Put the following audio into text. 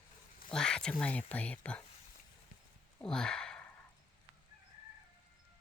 와, 정말 예뻐, 예뻐. 와.